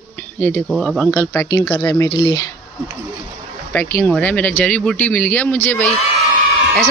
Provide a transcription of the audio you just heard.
ये देखो अब अंकल पैकिंग कर रहे हैं मेरे लिए, पैकिंग हो रहा है। मेरा जड़ी बूटी मिल गया मुझे भाई। ऐसा।